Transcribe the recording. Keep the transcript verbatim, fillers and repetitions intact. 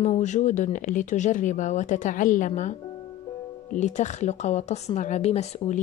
موجود لتجرب وتتعلم، لتخلق وتصنع بمسؤولية.